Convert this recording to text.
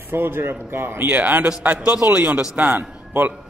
Soldier of God. Yeah, I totally understand. But